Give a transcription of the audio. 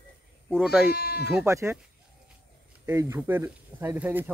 পুরোটাই ঝোপ আছে, এই ঝোপের সাইডে সাইডে।